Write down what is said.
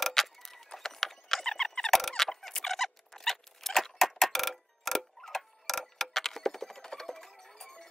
(no speech)